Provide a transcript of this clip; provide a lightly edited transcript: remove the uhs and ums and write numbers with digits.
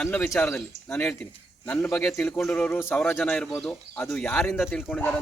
ನನ್ನ ವಿಚಾರದಲ್ಲಿ ನಾನು ಹೇಳ್ತೀನಿ, ನನ್ನ ಬಗ್ಗೆ ತಿಳ್ಕೊಂಡಿರೋರು 1000 ಜನ ಇರ್ಬೋದು. ಅದು ಯಾರಿಂದ ತಿಳ್ಕೊಂಡಿದ್ದಾರೆ?